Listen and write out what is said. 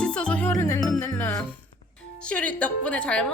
맛있어서 혀를 낼름낼름. 슈리 덕분에 잘.